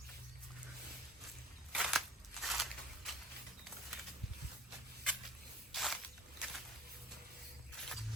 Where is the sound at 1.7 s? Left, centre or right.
Centre.